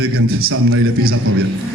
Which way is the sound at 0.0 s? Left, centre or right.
Right.